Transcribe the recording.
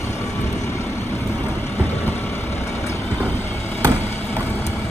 (no speech)